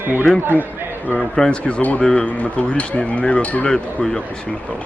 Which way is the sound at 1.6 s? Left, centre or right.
Left.